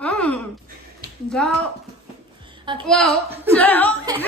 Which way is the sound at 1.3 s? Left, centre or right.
Centre.